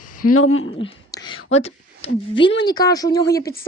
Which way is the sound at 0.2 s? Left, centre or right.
Left.